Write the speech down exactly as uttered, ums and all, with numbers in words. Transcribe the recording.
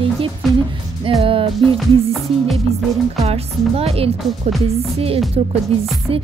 Yepyeni e, bir dizisiyle bizlerin karşısında El Turco dizisi. El Turco dizisi.